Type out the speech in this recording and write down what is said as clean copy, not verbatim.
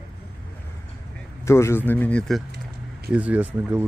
Тоже знаменитый, известный голуб.